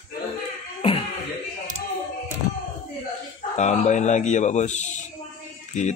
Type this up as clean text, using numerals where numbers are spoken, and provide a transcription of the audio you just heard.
Tambahin lagi ya Pak Bos.